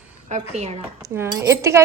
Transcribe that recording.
আর পেয়ারা। এর থেকে।